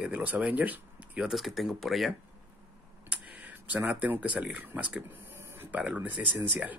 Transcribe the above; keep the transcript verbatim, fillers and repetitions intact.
De los Avengers y otras que tengo por allá. O sea, nada tengo que salir más que para lo esencial.